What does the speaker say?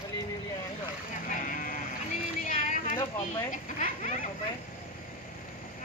รีวิวลีอาให้หน่อย รีวิวลีอานะคะ กินแล้วผอมไหมกินแล้วผอมไหม